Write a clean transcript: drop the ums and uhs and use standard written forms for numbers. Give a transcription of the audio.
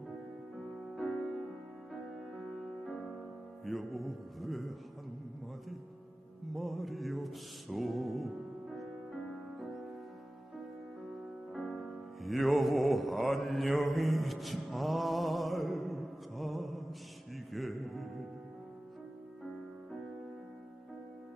여보 왜 한마디 말이 없소? 여보 안녕히 잘 가시게.